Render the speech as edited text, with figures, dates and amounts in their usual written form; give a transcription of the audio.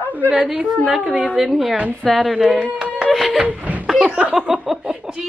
Benny snuck these in here on Saturday.